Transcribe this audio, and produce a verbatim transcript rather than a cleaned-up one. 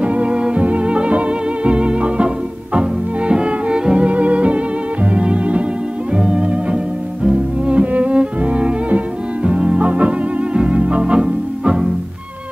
(no speech)